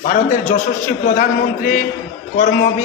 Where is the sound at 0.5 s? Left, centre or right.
Left.